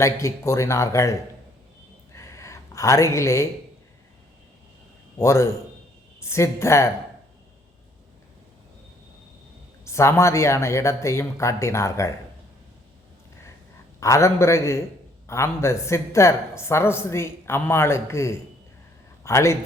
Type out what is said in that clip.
விளக்கி கூறினார்கள். அருகிலே ஒரு சித்தர் சமாதியான இடத்தையும் காட்டினார்கள். அதன் பிறகு அந்த சித்தர் சரஸ்வதி அம்மாளுக்கு அளித்த.